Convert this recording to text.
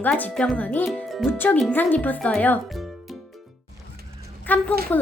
지평선이 무척 인상 깊었어요. 캄퐁.